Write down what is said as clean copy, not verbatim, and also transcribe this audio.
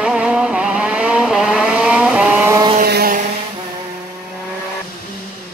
(no speech)